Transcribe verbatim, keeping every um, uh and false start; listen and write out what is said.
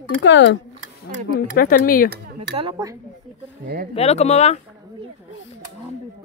Un codo. Presta el millo. Métalo pues. Pero cómo va.